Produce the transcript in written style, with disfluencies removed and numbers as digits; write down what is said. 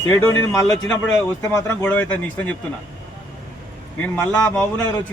సేటు నేను మళ్ళీ వచ్చినప్పుడు వస్తే మాత్రం గొడవ అవుతుంది, నీ ఇష్టం చెప్తున్నా. నేను మళ్ళా మహబూబ్నగర్ వచ్చి.